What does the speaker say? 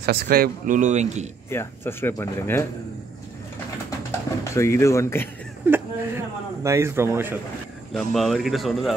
Subscribe Lulu Venky. Yeah, subscribe பண்ணிடுங்க. So இது one nice promotion. நம்ம அவர்கிட்ட சொன்னது.